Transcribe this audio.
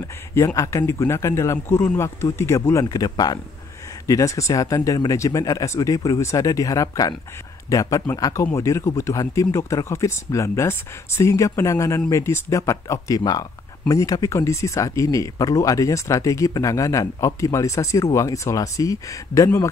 Yang akan digunakan dalam kurun waktu 3 bulan ke depan. Dinas Kesehatan dan Manajemen RSUD Puri Husada diharapkan dapat mengakomodir kebutuhan tim dokter COVID-19 sehingga penanganan medis dapat optimal. Menyikapi kondisi saat ini, perlu adanya strategi penanganan, optimalisasi ruang isolasi, dan